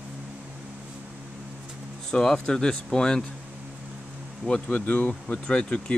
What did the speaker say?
So after this point, what we do, we try to keep